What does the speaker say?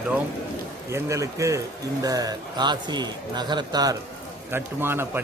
எங்களுக்கு இந்த காசி நகரத்தார் கட்டுமான.